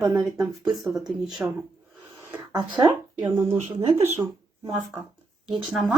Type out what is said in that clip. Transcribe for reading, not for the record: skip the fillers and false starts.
Навіть там вписувати нічого. А це я наношу, знаєте що? Маска. Нічна.